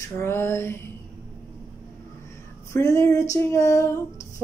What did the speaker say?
Try really reaching out.